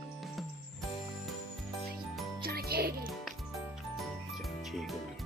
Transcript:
จระเข้ จระเข้ก็มี